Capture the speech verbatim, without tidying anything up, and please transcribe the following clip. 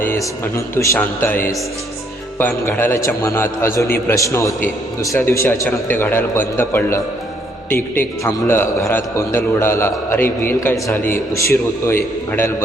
आहेस म्हणून तू शांत आहेस. पण घड्याळाच्या मनात अजूनही प्रश्न होते. दुसऱ्या दिवशी अचानक ते घड्याळ बंद पडलं. टिक टिक थांबलं. घरात गोंधळ उडाला. अरे, वेळ काय झाली? उशीर होतोय. घड्याळ.